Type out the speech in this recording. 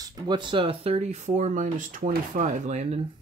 What's 34 minus 25, Landon?